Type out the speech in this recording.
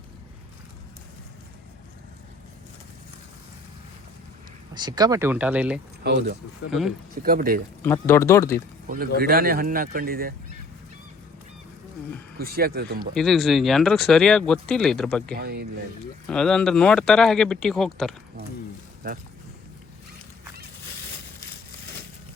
ಸಿಕ್ಕಾಪಟ್ಟೆ ಉಂಟಲ್ಲ ಇಲ್ಲಿ. ಹೌದು, ಸಿಕ್ಕಾಪಟ್ಟೆ ಇದೆ. ಮತ್ತು ದೊಡ್ಡ ದೊಡ್ಡದು ಇದು. ಒಳ್ಳೆ ಗಿಡನೇ ಹಣ್ಣು ಹಾಕೊಂಡಿದೆ, ಖುಷಿ ಆಗ್ತದೆ ತುಂಬಾ. ಇದು ಜನರಿಗೆ ಸರಿಯಾಗಿ ಗೊತ್ತಿಲ್ಲ ಇದ್ರ ಬಗ್ಗೆ. ಇಲ್ಲ ಇಲ್ಲ. ಅದಂದ್ರೆ ನೋಡ್ತಾರ, ಹಾಗೆ ಬಿಟ್ಟಿಗೆ ಹೋಗ್ತಾರೆ.